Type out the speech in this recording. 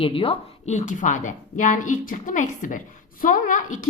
Geliyor ilk ifade. Yani ilk çıktım eksi 1. Sonra